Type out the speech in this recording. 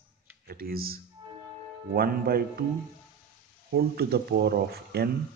It is 1 by 2 whole to the power of n.